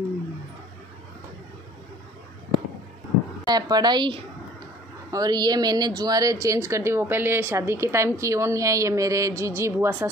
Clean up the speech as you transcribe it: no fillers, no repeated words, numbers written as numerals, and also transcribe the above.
पढ़ाई। और ये मैंने जुआरे चेंज कर दी, वो पहले शादी के टाइम की ओढ़नी है। ये मेरे जीजी बुआ।